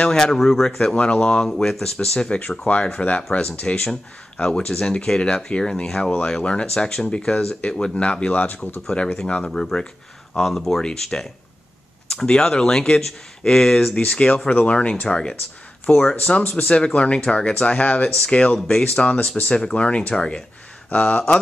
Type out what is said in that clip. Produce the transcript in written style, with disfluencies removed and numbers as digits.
Then we had a rubric that went along with the specifics required for that presentation, which is indicated up here in the How Will I Learn It section, because it would not be logical to put everything on the rubric on the board each day. The other linkage is the scale for the learning targets. For some specific learning targets, I have it scaled based on the specific learning target.